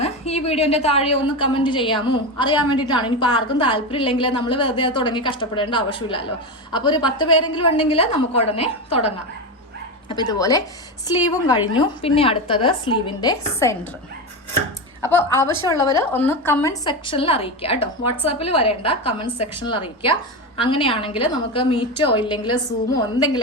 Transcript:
ഈ വീഡിയോന്റെ താഴെ ഒന്ന് കമൻറ്റ് ചെയ്യാമോ? അറിയാൻ വേണ്ടിയിട്ടാണ്. ഇനിയിപ്പോൾ ആർക്കും താല്പര്യമില്ലെങ്കിൽ നമ്മൾ വെറുതെ അത് തുടങ്ങി കഷ്ടപ്പെടേണ്ട ആവശ്യമില്ലല്ലോ. അപ്പോൾ ഒരു 10 പേരെങ്കിലും ഉണ്ടെങ്കിൽ നമുക്ക് ഉടനെ തുടങ്ങാം. അപ്പോൾ ഇതുപോലെ സ്ലീവും കഴിഞ്ഞു. പിന്നെ അടുത്തത് സ്ലീവിന്റെ സെൻറ്റർ. അപ്പോൾ ആവശ്യമുള്ളവർ ഒന്ന് കമൻറ്റ് സെക്ഷനിൽ അറിയിക്കുക കേട്ടോ. വാട്സാപ്പിൽ വരേണ്ട, കമൻറ്റ് സെക്ഷനിൽ അറിയിക്കുക. അങ്ങനെയാണെങ്കിൽ നമുക്ക് മീറ്റോ ഇല്ലെങ്കിൽ സൂമോ എന്തെങ്കിലും.